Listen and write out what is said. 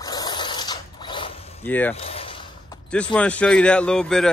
Yeah. Just want to show you that little bit of